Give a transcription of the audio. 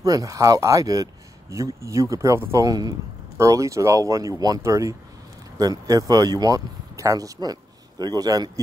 Sprint, how I did, you could pay off the phone early, so that'll run you $130. Then if you want, cancel Sprint. There goes. And